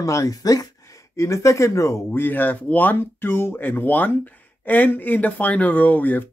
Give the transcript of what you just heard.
9, 6. In the second row, we have 1, 2, and 1. And in the final row, we have